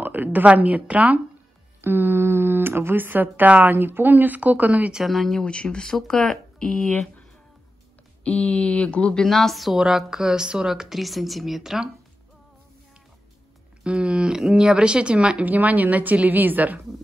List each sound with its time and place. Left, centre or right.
0.0 s a woman's voice: right
1.8 s speech: right
3.6 s a woman's voice: right
4.9 s a woman's voice: centre
5.4 s speech: centre
8.2 s speech: left
9.3 s a woman's voice: centre
9.8 s speech: centre
13.8 s a woman's voice: centre
15.4 s a woman's voice: right